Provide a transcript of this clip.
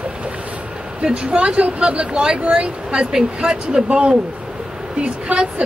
The Toronto Public Library has been cut to the bone. These cuts have